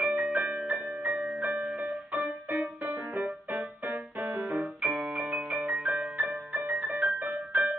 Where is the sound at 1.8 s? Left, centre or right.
Right.